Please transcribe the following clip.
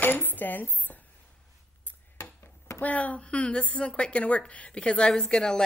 instance, well, this isn't quite going to work because I was going to